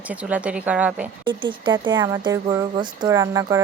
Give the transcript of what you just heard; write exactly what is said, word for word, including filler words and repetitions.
চুলা তৈরি করা হবে। এই দিকটাতে আমাদের গরুর গোস্ত রান্না করা।